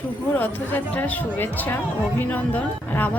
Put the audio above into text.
শুভ রথযাত্রার শুভেচ্ছা, অভিনন্দন। আর